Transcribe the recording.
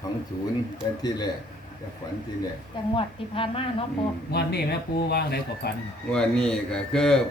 20แต่ที่แรกจะฝันที่แรก จังหวัดที่ผ่านมาเนาะปู งวดนี้แม่ปูว่างไดก็ฝัน งวดนี้ก็คือ